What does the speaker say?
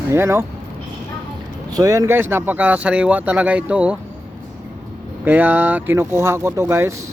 Ayan oh. So yan guys, napakasariwa talaga ito oh. Kaya kinukuha ko to guys.